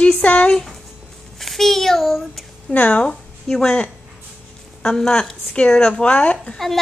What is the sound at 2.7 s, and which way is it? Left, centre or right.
Speech, left.